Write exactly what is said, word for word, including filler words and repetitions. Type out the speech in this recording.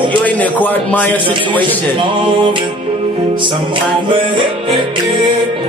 You're in a quagmire situation. Ça me rend.